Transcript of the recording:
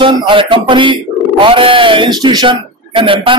Or a company or a institution can empanel.